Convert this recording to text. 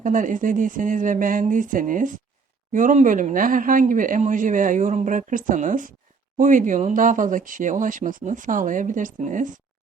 Kadar izlediyseniz ve beğendiyseniz yorum bölümüne herhangi bir emoji veya yorum bırakırsanız bu videonun daha fazla kişiye ulaşmasını sağlayabilirsiniz.